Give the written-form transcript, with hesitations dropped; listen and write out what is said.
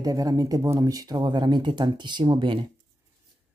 Ed è veramente buono, mi ci trovo veramente tantissimo bene.